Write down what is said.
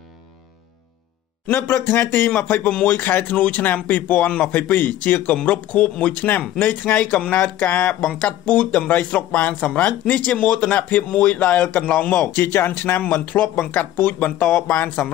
នៅព្រឹកថ្ងៃទី26ខែធ្នូឆ្នាំ2022ជាគម្រប់ខួប1ឆ្នាំនៃថ្ងៃកំណើតការបង្កាត់ពូជដំរីស្រុកបានសម្រេចនេះជាមោទនភាពមួយដែលកន្លងមកជាច្រើនឆ្នាំមិនធ្លាប់បង្កាត់ពូជបន្តបានសម្